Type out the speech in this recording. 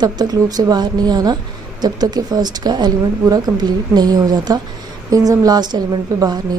तब तक लूप से बाहर नहीं आना जब तक कि फर्स्ट का एलिमेंट पूरा कंप्लीट नहीं हो जाता, मीन्स हम लास्ट एलिमेंट पे बाहर नहीं।